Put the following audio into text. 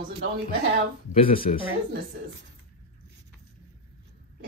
And don't even have businesses. Businesses.